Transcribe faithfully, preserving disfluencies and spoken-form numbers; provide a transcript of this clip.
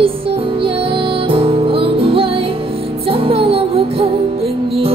信任防衛，怎麼冷卻仍然。